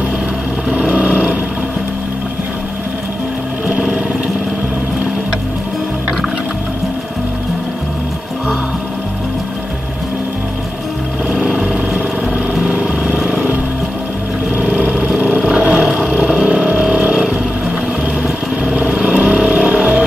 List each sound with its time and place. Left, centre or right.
0.7 s vehicle: centre
3.6 s a sound: centre
11.2 s vehicle: centre
14.6 s vehicle: centre
15.4 s a sound: centre
16.2 s vehicle: centre
18.8 s vehicle: centre